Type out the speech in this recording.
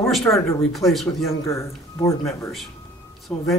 We're starting to replace with younger board members. So eventually.